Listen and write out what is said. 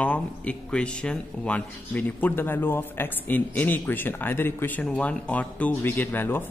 From equation 1, when you put the value of x in any equation, either equation 1 or 2, we get value of